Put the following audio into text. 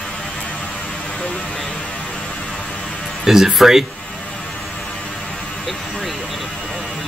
Code Management. Is it free? It's free, and it's only.